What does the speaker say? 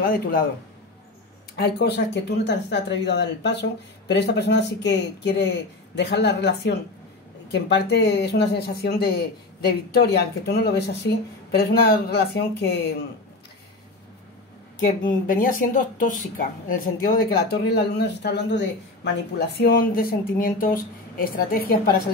Va de tu lado. Hay cosas que tú no te has atrevido a dar el paso, pero esta persona sí que quiere dejar la relación, que en parte es una sensación de victoria, aunque tú no lo ves así, pero es una relación que venía siendo tóxica, en el sentido de que la torre y la luna se está hablando de manipulación, de sentimientos, estrategias para salir.